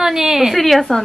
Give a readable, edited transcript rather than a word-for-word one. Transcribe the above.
のに。セリアさん。